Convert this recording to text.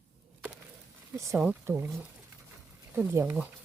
มีสองตัว ตัวเดียวบ่